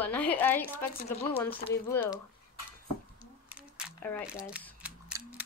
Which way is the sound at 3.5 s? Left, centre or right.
Centre.